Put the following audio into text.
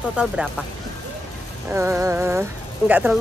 Total berapa? Nggak terlalu.